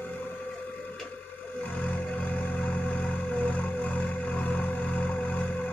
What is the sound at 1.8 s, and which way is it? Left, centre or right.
Music, left.